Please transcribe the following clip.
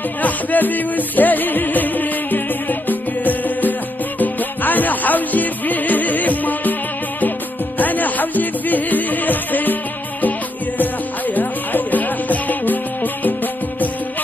أحبابي وسيمي أنا حوجي في أنا حوجي في أختي. يا حيا حيا.